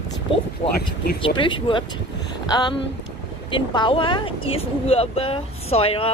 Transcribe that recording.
Sprichwort. Sprichwort. Den Bauer Isenwürbe Säure.